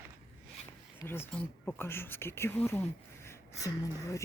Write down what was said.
Зараз вам покажу, скільки ворон в цьому дворі.